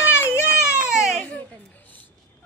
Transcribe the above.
ইয়ে।